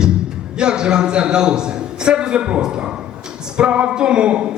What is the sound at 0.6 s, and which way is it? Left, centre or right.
A man's voice, centre.